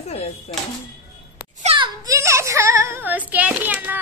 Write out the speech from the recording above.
सब्जी ले लो, उसके दिया ना।